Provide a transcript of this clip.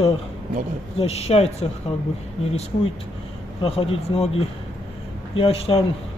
Защищается, как бы, не рискует проходить в ноги. Я считаю,